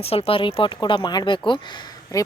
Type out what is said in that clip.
ಸ್ವಲ್ಪ ರಿಪೋರ್ಟ್ ಕೂಡ ಮಾಡಬೇಕು.